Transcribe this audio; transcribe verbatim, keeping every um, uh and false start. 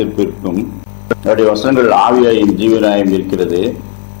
இருக்கும். அவருடைய வசனங்கள் ஆவியாயும் ஜீவனாயும் இருக்கிறது.